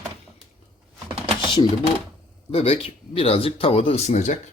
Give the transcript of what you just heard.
Şimdi bu bebek birazcık tavada ısınacak.